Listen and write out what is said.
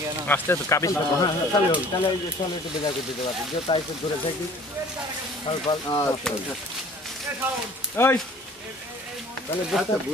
আসতে তো কাবিস। তাহলে তাহলে একটু বেজা করে দিতে পারবো যে তাই একটু দূরে থাকি। ওই। তাহলে।